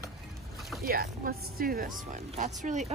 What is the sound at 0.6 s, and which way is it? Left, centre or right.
Boat, centre.